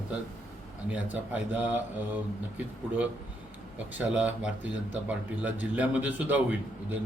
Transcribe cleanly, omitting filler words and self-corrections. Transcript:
आणि याचा फायदा नक्कीच पुढं पक्षाला, भारतीय जनता पार्टीला जिल्ह्यामध्ये सुद्धा होईल. उदय.